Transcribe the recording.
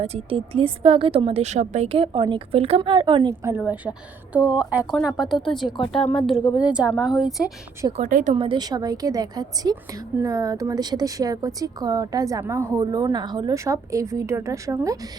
তিতলিস ব্লগে তোমাদের সবাইকে অনেক welcome আর অনেক ভালোবাসা। তো এখন আপাতত যে কটা আমার দুর্গাপুজোর জামা হয়েছে সে কটাই তোমাদের সবাইকে দেখাচ্ছি, তোমাদের সাথে শেয়ার করছি কটা জামা হলো না হলো সব এই ভিডিওটার সঙ্গে।